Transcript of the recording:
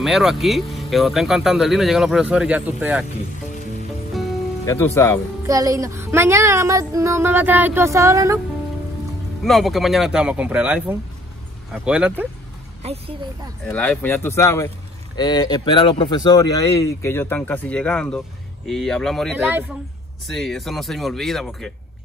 Primero aquí, que nos estén cantando el himno, llegan los profesores y ya tú estés aquí. Ya tú sabes. Qué lindo. Mañana no me va a traer tu asador, ¿no? No, porque mañana te vamos a comprar el iPhone. Acuérdate. Ay, sí, ¿verdad? El iPhone, ya tú sabes. Espera a los profesores ahí, que ellos están casi llegando. Y hablamos ahorita. El iPhone. Sí, eso no se me olvida porque...